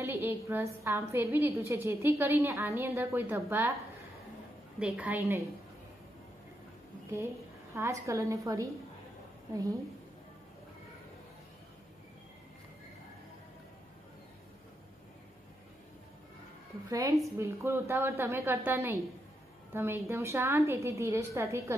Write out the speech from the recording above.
એક બ્રશ આમ ફેરવી દીધું છે, જેથી કરીને આની અંદર કોઈ ધબ્બા દેખાય નહીં. ઓકે, આ જ કલરને ફરી અહીં તો ફ્રેન્ડ્સ, બિલકુલ ઉતાવળ તમે કરતા નહીં, તમે એકદમ શાંતિથી ધીરજતાથી.